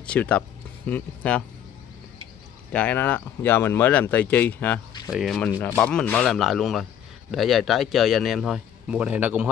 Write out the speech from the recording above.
Siêu tập ha. Trái nó đó, do mình mới làm tay chi ha, thì mình bấm mình mới làm lại luôn rồi, để vài trái chơi cho anh em thôi. Mùa này nó cũng hết.